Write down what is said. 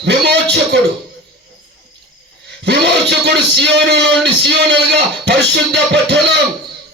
విమోచకుడు. విమోచకుడు సియోనులో నుండి, సియోనుగా పరిశుద్ధ పట్టణం.